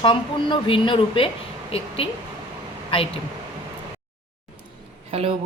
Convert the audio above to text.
সম্পূর্ণ ভিন্ন রূপে একটি আইটেম। হ্যালো।